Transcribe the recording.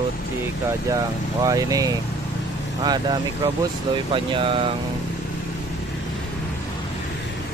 Cikajang. Wah, ini ada mikrobus lebih panjang.